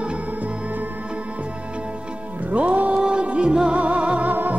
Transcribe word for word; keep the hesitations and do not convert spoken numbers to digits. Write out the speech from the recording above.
Родина.